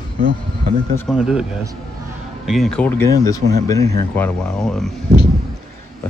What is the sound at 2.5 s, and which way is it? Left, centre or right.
Speech, centre.